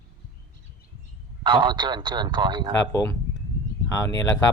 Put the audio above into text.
เอา เชิญ เชิญพ่อเฮง ครับผม เอานี่แหละครับ